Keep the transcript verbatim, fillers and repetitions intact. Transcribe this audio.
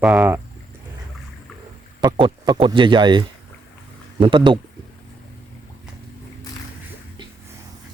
ปลา ปลากดปลากดใหญ่ๆ เหมือนปลาดุก